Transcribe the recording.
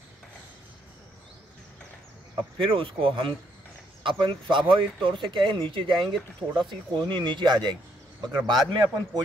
अब फिर उसको हम अपन स्वाभाविक तौर से क्या है, नीचे जाएंगे तो थोड़ा सी कोहनी नीचे आ जाएगी, मगर बाद में अपन।